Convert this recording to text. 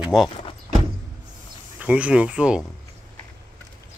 막 정신이 없어.